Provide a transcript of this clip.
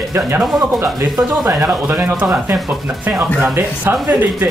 ではニャロモの効果、レスト状態ならお互いの登山1000アップなんで3000でいって。